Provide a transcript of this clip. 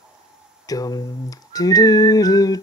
Dum, do do do.